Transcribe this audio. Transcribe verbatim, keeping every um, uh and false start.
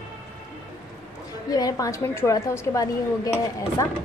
ये मैंने पाँच मिनट छोड़ा था, उसके बाद ये हो गया है ऐसा।